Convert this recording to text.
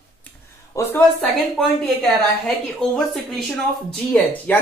उसके बाद second point ये कह रहा है कि over secretion of GH।